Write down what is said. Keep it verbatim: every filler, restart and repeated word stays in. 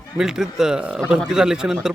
मिलिटरीत भरती झाल्याच्या नंतर.